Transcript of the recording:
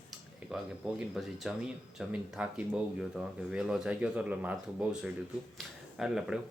1 વાગે પહોંચીને પછી જમીએ. જમીન થાકી બહુ ગયો હતો, કારણ કે વહેલો જાગ્યો હતો એટલે માથું બહુ ચડ્યું હતું. એટલે આપણે.